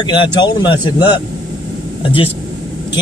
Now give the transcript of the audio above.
And I told him, I said, look, I just